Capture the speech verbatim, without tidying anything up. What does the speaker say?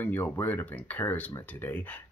You a word of encouragement today.